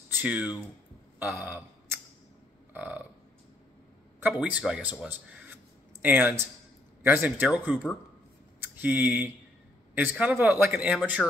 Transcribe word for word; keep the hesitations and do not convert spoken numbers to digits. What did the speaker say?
To uh, uh, a couple weeks ago, I guess it was. And the guy's name is Daryl Cooper. He is kind of a, like an amateur.